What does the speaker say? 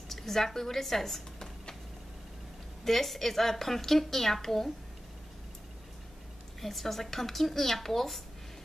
It's exactly what it says. This is a pumpkin apple. It smells like pumpkin apples.